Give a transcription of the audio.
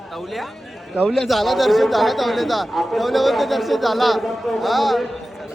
तवल्या झाला दर्शन झाला, तवल्याचा, तवल्यावर दर्शन झाला हा.